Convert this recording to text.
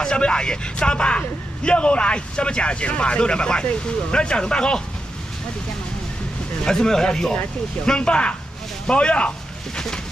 啥物爱的？300，125来，啥物食的？200，都200块，来食200块。还是没有要理我？200，包要。